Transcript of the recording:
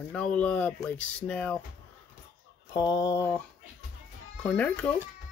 Nola, Blake Snell, Paul Konerko.